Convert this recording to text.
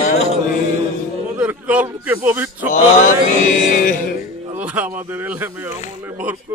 আমাদের কলবকে পবিত্র করে আল্লাহ, আমাদের এলেমে আমলে বরকত।